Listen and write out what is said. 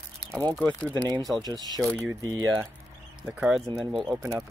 I won't go through the names, I'll just show you the cards, and then we'll open up